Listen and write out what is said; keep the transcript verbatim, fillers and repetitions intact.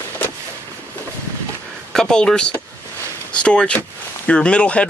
Cup holders, storage, your middle head.